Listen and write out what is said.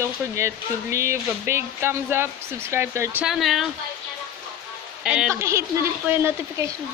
Don't forget to leave a big thumbs up, subscribe to our channel, And pakihit na din po yung notification.